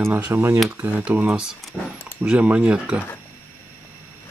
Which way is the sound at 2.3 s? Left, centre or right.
Centre.